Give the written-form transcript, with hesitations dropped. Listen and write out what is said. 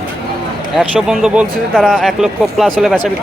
100 পর্যন্ত বলছে, তারা 1 লক্ষ প্লাস হলে বেচা।